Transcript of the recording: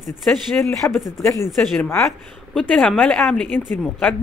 تسجل، حبت قالت لي نسجل معاك، قلت لها ما لا اعملي انت المقدمة.